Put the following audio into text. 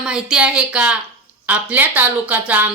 माहिती आहे का, आपल्या तालुकाचा?